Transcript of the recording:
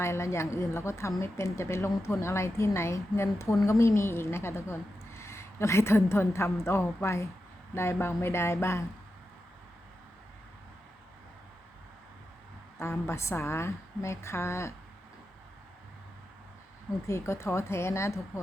แล้วอย่างอื่นเราก็ทำไม่เป็นจะไปลงทุนอะไรที่ไหน เงินทุนก็ไม่มีอีกนะคะทุกคน ก็เลยทนทำต่อไป ได้บ้างไม่ได้บ้าง ตามภาษาแม่ค้า บางทีก็ท้อแท้นะทุกคน